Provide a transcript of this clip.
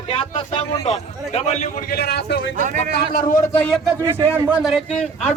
ते आता सांगून डबल निघून गेले असं होईल. फक्त आपला रोडचा एकच विषय आणि बंधाऱ्याची.